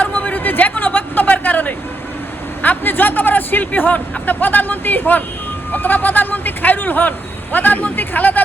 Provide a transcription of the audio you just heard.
ধর্মবিরোধী যে কোনো বক্তব্যের কারণে আপনি যত বড় শিল্পী হন, আপনি প্রধানমন্ত্রী হন অথবা প্রধানমন্ত্রী খায়রুল হন, প্রধানমন্ত্রী খালেদা।